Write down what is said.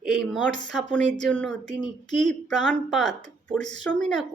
এই মঠ স্থাপনের জন্য তিনি কি প্রাণপাত পরিশ্রমই না।